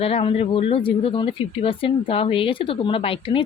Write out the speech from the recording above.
দাদারা আমাদের বললো যেহেতু তোমাদের 50% দেওয়া হয়ে গেছে, তো তোমরা বাইকটা নিয়ে।